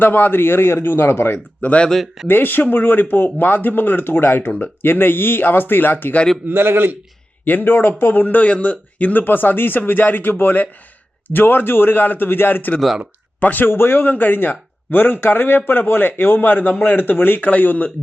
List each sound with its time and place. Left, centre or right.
0.0 s speech: left
1.6 s speech: left
2.2 s speech: left
6.5 s a man's voice: right
7.4 s speech: left
13.7 s speech: left